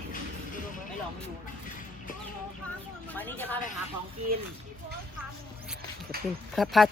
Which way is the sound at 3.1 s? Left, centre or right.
Centre.